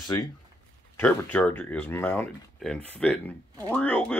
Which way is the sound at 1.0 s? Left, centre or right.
Centre.